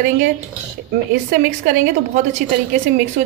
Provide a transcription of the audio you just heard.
करेंगे, इससे मिक्स करेंगे तो बहुत अच्छी तरीके से मिक्स हो।